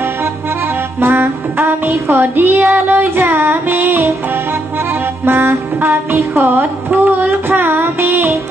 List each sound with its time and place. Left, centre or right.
1.0 s music: right
5.2 s music: right
6.9 s child singing: right